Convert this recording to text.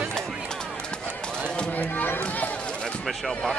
That's Michelle Buck.